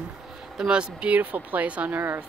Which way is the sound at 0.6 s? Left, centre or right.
Right.